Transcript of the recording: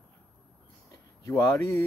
Hiware.